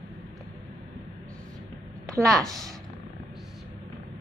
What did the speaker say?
Plus.